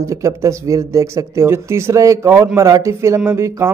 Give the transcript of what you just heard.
जो कि आप तस्वीर देख सकते हो। जो तीसरा एक और मराठी फिल्म में भी काम।